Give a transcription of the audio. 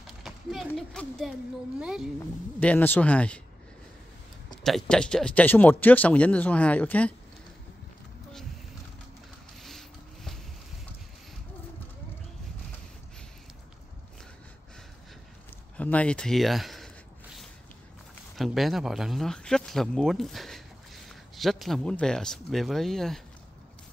Mener du på den nummer? Den là số 2. Chạy số 1 trước xong rồi nhấn số 2, ok. Hôm nay thì thằng bé nó bảo rằng nó rất là muốn về với.